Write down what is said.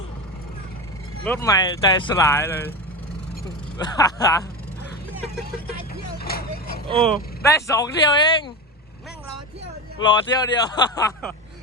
รถใหม่ใจสลายเลย โอ้ ได้สองเที่ยวเอง แม่งรอเที่ยวเดียว รอเที่ยวเดียว